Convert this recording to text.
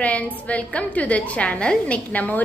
Friends, welcome to the channel. இன்னைக்கு நம்ம ஒரு